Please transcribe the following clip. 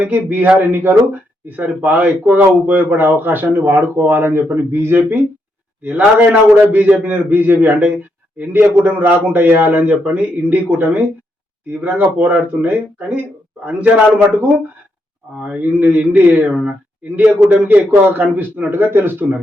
బీహార్ ఎన్నికలు ఈసారి బాగా ఎక్కువగా ఉపయోగపడే అవకాశాన్ని వాడుకోవాలని చెప్పని బీజేపీ ఎలాగైనా కూడా బీజేపీ అంటే ఎన్డీఏ కూటమి రాకుండా చేయాలని చెప్పని ఇండి కూటమి తీవ్రంగా పోరాడుతున్నాయి. కానీ అంచనాలు మటుకు ఇండియా కూటమికి ఎక్కువగా కనిపిస్తున్నట్టుగా తెలుస్తున్నది.